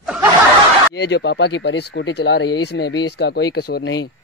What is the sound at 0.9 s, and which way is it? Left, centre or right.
Speech, left.